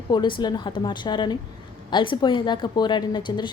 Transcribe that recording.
పోలీసులను హతమార్చారని, అలసిపోయేదాకా పోరాడిన.